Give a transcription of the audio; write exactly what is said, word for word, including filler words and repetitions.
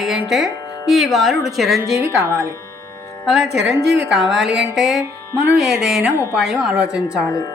అంటే ఈ బాలుడు చిరంజీవి కావాలి. అలా చిరంజీవి కావాలి అంటే మనం ఏదైనా ఉపాయం ఆలోచించాలి.